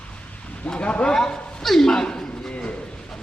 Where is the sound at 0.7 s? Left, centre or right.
Left.